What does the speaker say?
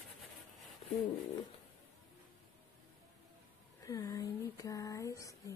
Nah, ini guys.